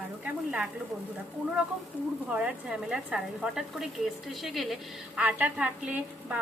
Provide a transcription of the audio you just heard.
কেমন লাগলো বন্ধুরা? কোনো রকম পুর ভরার ঝামেলা ছাড়াই হঠাৎ করে গেস্ট এসে গেলে আটা থাকলে বা